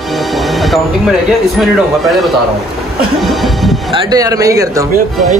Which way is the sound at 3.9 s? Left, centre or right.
Centre.